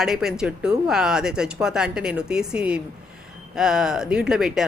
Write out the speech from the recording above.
పాడైపోయిన చెట్టు, అదే చచ్చిపోతా అంటే నేను తీసి దీంట్లో పెట్టాను.